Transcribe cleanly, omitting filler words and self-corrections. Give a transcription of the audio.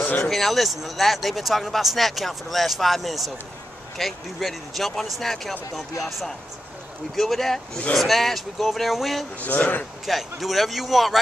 Okay, now listen, they've been talking about snap count for the last 5 minutes over there. Okay, be ready to jump on the snap count, but don't be offsides. We good with that? We can smash, we go over there and win? Sir. Okay, do whatever you want, right?